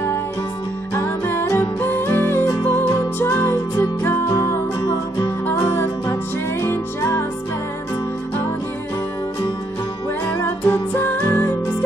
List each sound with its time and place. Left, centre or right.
0.9 s music: left
10.6 s music: left